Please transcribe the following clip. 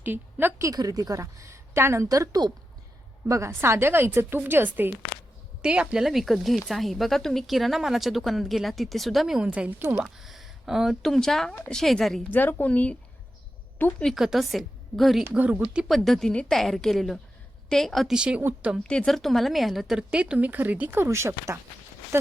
नक्की खरेदी करा. त्यानंतर तूप. बघा, साध्या गाईचं तूप जे असते ते आपल्याला विकत घ्यायचं आहे. बघा, तुम्ही किराणा मालाच्या दुकानात गेला तिथे सुद्धा मिळून जाईल किंवा तुमच्या शेजारी जर कोणी तूप विकत असेल घरी घरगुती पद्धतीने तयार केलेलं, ते अतिशय उत्तम. ते जर तुम्हाला मिळालं तर ते तुम्ही खरेदी करू शकता.